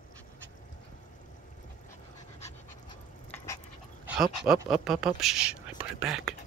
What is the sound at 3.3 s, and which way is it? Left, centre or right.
Dog, centre.